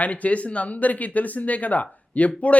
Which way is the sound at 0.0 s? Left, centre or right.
Left.